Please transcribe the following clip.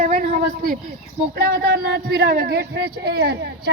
7 hours sleep. मोकळ्या वातावरणात फिरावे. Get fresh air.